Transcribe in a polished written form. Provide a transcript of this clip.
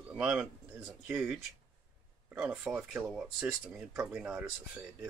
At the moment it isn't huge, but on a 5 kilowatt system you'd probably notice a fair difference.